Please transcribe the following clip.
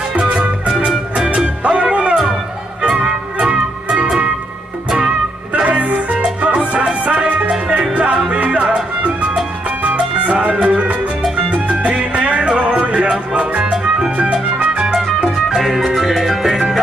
¡Todo el mundo! Tres cosas hay en la vida: salud, dinero y amor. El que tenga